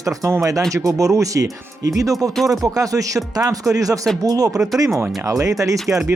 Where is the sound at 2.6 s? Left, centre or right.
Right.